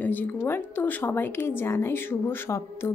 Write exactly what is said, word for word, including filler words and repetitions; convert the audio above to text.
Music world. তো সবাইকে জানাই শুভ সপ্তমী।